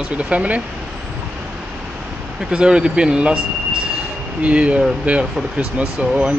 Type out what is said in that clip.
With the family, because I already been last year there for the Christmas, so I'm